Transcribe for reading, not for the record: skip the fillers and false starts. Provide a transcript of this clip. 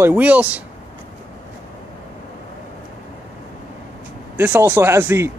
Wheels. This also has the